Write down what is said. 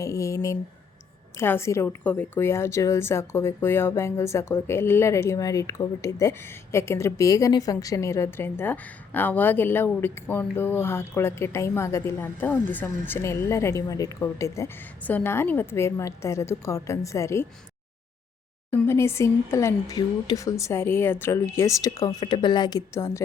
ಏನೇನು ಯಾವ ಸೀರೆ ಉಟ್ಕೋಬೇಕು, ಯಾವ ಜ್ಯುವೆಲ್ಸ್ ಹಾಕ್ಕೋಬೇಕು, ಯಾವ ಬ್ಯಾಂಗಲ್ಸ್ ಹಾಕ್ಕೋಬೇಕು ಎಲ್ಲ ರೆಡಿ ಮಾಡಿ ಇಟ್ಕೊಬಿಟ್ಟಿದ್ದೆ. ಯಾಕೆಂದರೆ ಬೇಗನೆ ಫಂಕ್ಷನ್ ಇರೋದ್ರಿಂದ ಆವಾಗೆಲ್ಲ ಹುಡ್ಕೊಂಡು ಹಾಕ್ಕೊಳ್ಳೋಕ್ಕೆ ಟೈಮ್ ಆಗೋದಿಲ್ಲ ಅಂತ ಒಂದು ದಿವಸ ಮುಂಚೆನೇ ಎಲ್ಲ ರೆಡಿ ಮಾಡಿ ಇಟ್ಕೊಬಿಟ್ಟಿದ್ದೆ. ಸೊ ನಾನಿವತ್ತು ವೇರ್ ಮಾಡ್ತಾ ಇರೋದು ಕಾಟನ್ ಸ್ಯಾರಿ. ತುಂಬಾ simple and beautiful sari. ಅದರಲ್ಲೂ ಎಷ್ಟು ಕಂಫರ್ಟಬಲ್ ಆಗಿತ್ತು ಅಂದರೆ.